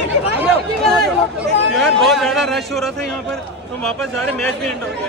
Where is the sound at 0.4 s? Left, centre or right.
Centre.